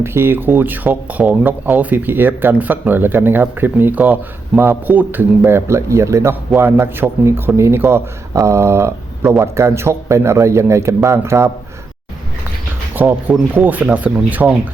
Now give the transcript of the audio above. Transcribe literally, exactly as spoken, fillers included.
ที่คู่ชกของ Knockout ซี พี เอฟ กันสักหน่อยแล้วกันนะครับ คลิปนี้ก็มาพูดถึงแบบละเอียดเลยเนาะว่านักชกนี้คนนี้นี่ก็เอ่อประวัติการชกเป็นอะไรยังไงกันบ้างครับ ขอบคุณผู้สนับสนุนช่อง